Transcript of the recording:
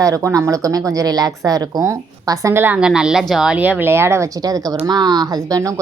இருக்கும், நம்மளுக்குமே கொஞ்சம் ரிலாக்ஸாக இருக்கும். பசங்களை அங்கே நல்லா ஜாலியாக விளையாட வச்சுட்டு அதுக்கப்புறமா ஹஸ்பண்டும்.